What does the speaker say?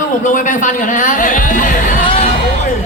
ผมลงไปแปรงฟันก่อนนะฮะ